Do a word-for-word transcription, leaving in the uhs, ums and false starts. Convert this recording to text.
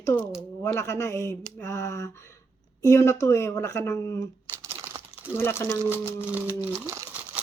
Ito, wala ka na eh. Ah, iyon na to eh, wala ka nang wala ka nang.